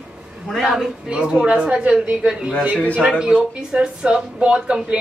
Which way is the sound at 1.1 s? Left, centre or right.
Right.